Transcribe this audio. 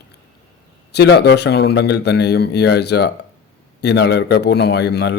ചില ദോഷങ്ങളുണ്ടെങ്കിൽ തന്നെയും ഈ ആഴ്ച ഈ നാളുകൾക്ക് പൂർണ്ണമായും നല്ല.